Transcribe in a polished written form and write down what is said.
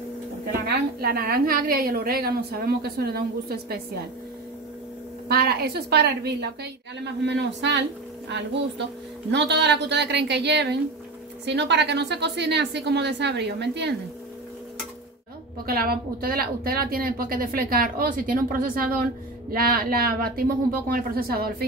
Porque la naranja agria y el orégano sabemos que eso le da un gusto especial. Eso es para hervirla, ¿ok? Dale más o menos sal al gusto. No toda la que ustedes creen que lleven, sino para que no se cocine así como desabrido, ¿me entienden? Porque usted la tiene después que deflecar, o si tiene un procesador, la batimos un poco en el procesador.